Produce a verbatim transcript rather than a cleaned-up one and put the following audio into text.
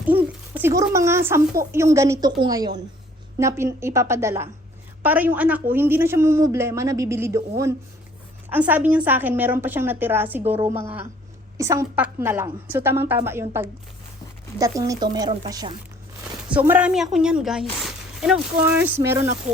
Hin- siguro mga sampu yung ganito ko ngayon na pin- ipapadala. Para yung anak ko, hindi na siya mumroblema na bibili doon. Ang sabi niya sa akin, meron pa siyang natira siguro mga isang pack na lang. So, tamang-tama yun pag dating nito, meron pa siya. So, marami ako niyan, guys. And of course, meron ako.